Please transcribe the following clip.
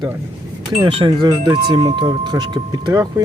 Далі. Звісно, як завжди, цей мотор трошки підтрахує.